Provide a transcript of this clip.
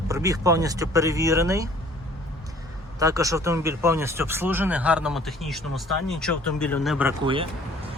Пробіг повністю перевірений. Також автомобіль повністю обслужений, в гарному технічному стані, нічого автомобілю не бракує.